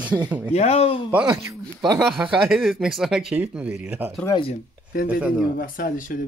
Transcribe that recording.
Ya Bana hakaret etmek sana keyif mi veriyor abi? Turgaycığım ben dediğim gibi Efendim abi. bak sadece şöyle.